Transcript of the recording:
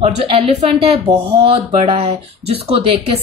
और जो एलिफेंट है बहुत बड़ा है, जिसको देख के।